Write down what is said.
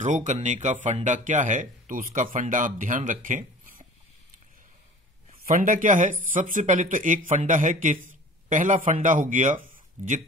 Draw करने का फंडा क्या है, तो उसका फंडा आप ध्यान रखें। फंडा क्या है, सबसे पहले तो एक फंडा है कि पहला फंडा हो गया,